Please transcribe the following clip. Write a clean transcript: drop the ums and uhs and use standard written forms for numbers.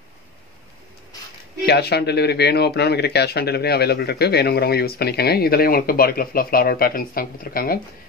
Cash on delivery வேணும் அப்படின்னா நம்ம கிட்ட cash on delivery available இருக்குது. வேணுங்கிறவங்க யூஸ் பண்ணிக்கோங்க. இதுலேயும் உங்களுக்கு பாடிக்குள்ள ஃபுல்லாக ஃப்ளாரல் பேட்டர்ன்ஸ் தான் கொடுத்துருக்காங்க.